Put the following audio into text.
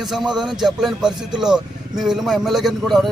సమాధానం చెప్పలేని పరిస్థితుల్లో మేము వెళ్ళి మా ఎమ్మెల్యే గారిని కూడా.